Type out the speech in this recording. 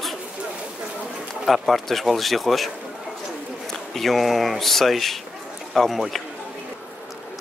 À parte das bolas de arroz e um 6 ao molho.